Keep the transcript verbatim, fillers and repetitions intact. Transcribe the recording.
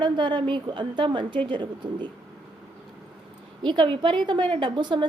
ద్వారా మీకు అంతా మంచే జరుగుతుంది. ఇక విపరీతమైన డబ్బు సమస్య.